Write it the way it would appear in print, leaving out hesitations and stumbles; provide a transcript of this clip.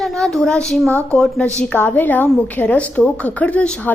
ધોરાજીમાં court નજીક આવેલા મુખ્ય રસ્તો ખખડધજ.